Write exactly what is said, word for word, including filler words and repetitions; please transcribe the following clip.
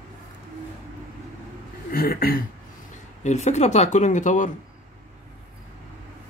الفكرة بتاع ال cooling tower.